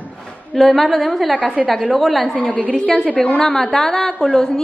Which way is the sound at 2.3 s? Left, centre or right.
Centre.